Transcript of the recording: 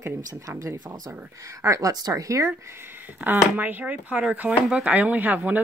At him sometimes and he falls over. All right, let's start here. My Harry Potter coloring book, I only have one of